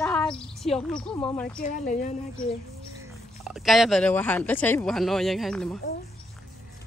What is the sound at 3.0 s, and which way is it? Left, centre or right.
Speech, centre.